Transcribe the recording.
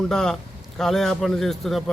కాలయాపన చేస్తున్న.